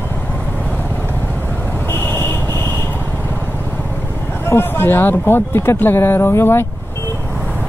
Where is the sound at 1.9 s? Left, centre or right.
Left.